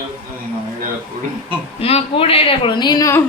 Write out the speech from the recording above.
ನೀನು ಐಡಿಯಾ ಕೊಡು. ಹ್ಞೂ, ಕೂಡ ಐಡಿಯಾಗಳು ನೀನು.